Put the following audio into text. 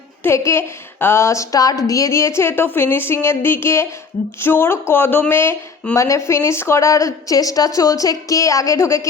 থেকে স্টার্ট দিয়ে দিয়েছে। তো ফিনিশিংয়ের দিকে জোর কদমে মানে ফিনিশ করার চেষ্টা চলছে, কে আগে ঢোকে কে।